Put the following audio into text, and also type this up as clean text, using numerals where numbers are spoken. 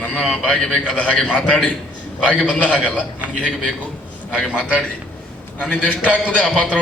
ನನ್ನ ಬಾಯಿಗೆ ಬೇಕಾದ ಹಾಗೆ ಮಾತಾಡಿ, ಬಾಯಿಗೆ ಬಂದ ಹಾಗಲ್ಲ, ನನಗೆ ಹೇಗೆ ಬೇಕು ಹಾಗೆ ಮಾತಾಡಿ, ನನ್ನಿಂದ ಎಷ್ಟಾಗ್ತದೆ ಆ ಪಾತ್ರ.